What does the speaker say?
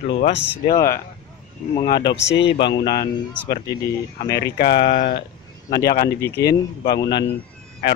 Luas, dia mengadopsi bangunan seperti di Amerika. Nanti akan dibikin bangunan.